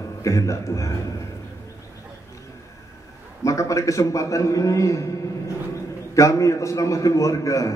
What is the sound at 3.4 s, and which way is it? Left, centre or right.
A man's voice, left.